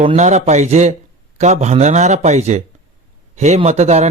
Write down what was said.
तोडणारा पाहिजे का बांधणारा पाहिजे हे मतदारांनी.